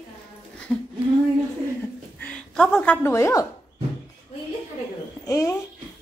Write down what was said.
कपाल काट्नुभयो? ए।